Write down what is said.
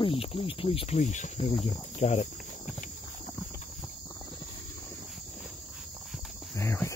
Please, please, please, please. There we go. Got it. There we go.